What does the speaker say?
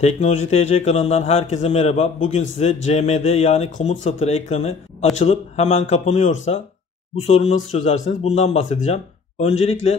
Teknoloji TC kanalından herkese merhaba. Bugün size CMD yani komut satırı ekranı açılıp hemen kapanıyorsa bu sorunu nasıl çözersiniz bundan bahsedeceğim. Öncelikle